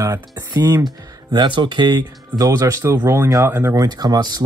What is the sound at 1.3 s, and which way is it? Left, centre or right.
Speech, right.